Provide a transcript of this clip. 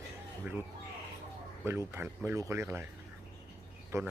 ไม่รู้พันธุ์ไม่รู้เขาเรียกอะไร ต้น